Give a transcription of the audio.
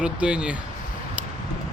Родині.